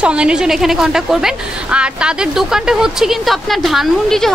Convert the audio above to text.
অনলাইনের জন্য এখানে কন্ট্যাক্ট করবেন। আর তাদের দোকানটা হচ্ছে কিন্তু আপনার ধানমন্ডি যে।